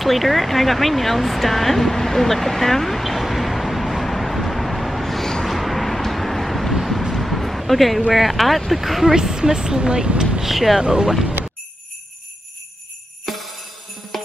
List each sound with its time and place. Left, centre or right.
0.0 s a sound: centre
5.4 s vehicle: centre
8.1 s speech: centre
9.1 s speech: right
10.4 s speech: centre
10.8 s speech: right
13.2 s jingle bell: centre
14.1 s music: centre